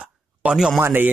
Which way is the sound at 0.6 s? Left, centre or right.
Centre.